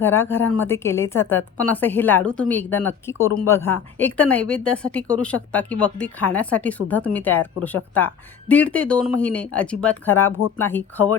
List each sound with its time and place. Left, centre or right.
0.0 s a woman's voice: centre